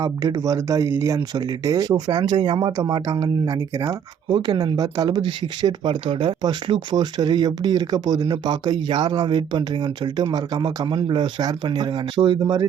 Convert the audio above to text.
Update வருதா இல்லையான்னு சொல்லிட்டு. ஸோ ஃபேன்ஸை ஏமாற்ற மாட்டாங்கன்னு நினைக்கிறேன். ஓகே நண்பா, தளபதி 68 படத்தோட first look poster எப்படி இருக்க போகுதுன்னு பார்க்க யாரெல்லாம் வெயிட் பண்ணுறீங்கன்னு சொல்லிட்டு மறக்காம கமெண்ட்ல ஷேர் பண்ணிருங்க. ஸோ இது மாதிரி.